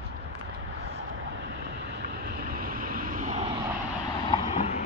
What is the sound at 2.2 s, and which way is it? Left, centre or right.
Vehicle, right.